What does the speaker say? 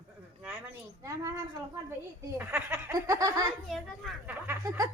ย้ายมานี่ ย้ายมาหันกำลังฟันไปอีกตี เดี๋ยวจะถาม